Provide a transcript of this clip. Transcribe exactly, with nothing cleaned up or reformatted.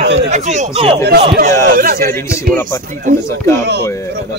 Così, siamo riusciti a gestire benissimo la partita in mezzo al campo e è una